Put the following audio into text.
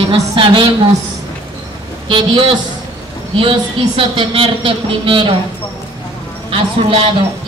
Pero sabemos que Dios quiso tenerte primero a su lado.